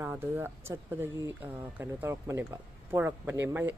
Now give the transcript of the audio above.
ꯆꯠꯄꯗꯒꯤ ꯀꯩꯅꯣ ꯇꯧꯔꯛꯄꯅꯦꯕ, ꯄꯣꯔꯛꯄꯅꯦ ꯃꯥꯏ꯫